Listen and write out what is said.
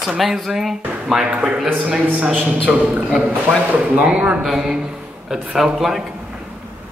Amazing. My quick listening session took quite a bit longer than it felt like.